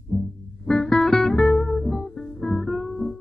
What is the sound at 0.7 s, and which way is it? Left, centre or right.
Music, centre.